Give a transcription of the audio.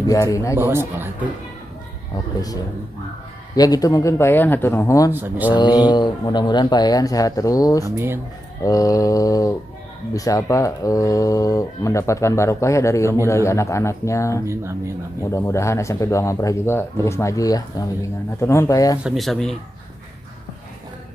Biarin aja. Bahwa sekolah itu. Oke, siap. Ya gitu mungkin Pak Yayan, hatur nuhun. Sami-sami. Mudah-mudahan Pak Yayan sehat terus. Amin. Bisa apa mendapatkan barokah ya dari ilmu dari anak-anaknya. Amin, amin, amin. Mudah-mudahan SMP 2 Ngamprah juga terus maju ya dengan bimbingan. Hatur nuhun, Pak Yayan. Sami-sami.